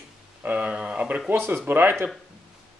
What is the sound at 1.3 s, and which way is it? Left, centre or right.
Speech, right.